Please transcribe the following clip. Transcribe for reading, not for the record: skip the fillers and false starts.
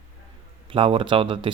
Flower 14 ते.